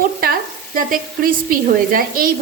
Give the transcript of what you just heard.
ওপরটা যাতে ক্রিস্পি হয়ে যায়। এই।